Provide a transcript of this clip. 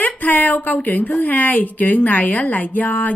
Tiếp theo câu chuyện thứ hai, chuyện này là do.